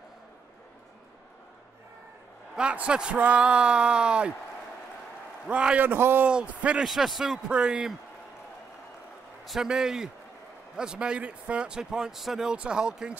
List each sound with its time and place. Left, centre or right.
2.5 s speech: centre
5.5 s speech: centre
5.9 s a man's voice: right
6.2 s speech: centre
6.8 s speech: centre
9.4 s speech: centre